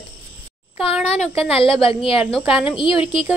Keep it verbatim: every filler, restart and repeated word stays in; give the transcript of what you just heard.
കാണാനൊക്കെ നല്ല ഭംഗിയായിരുന്നു. കാരണം ഈ ഒരു കേക്ക്.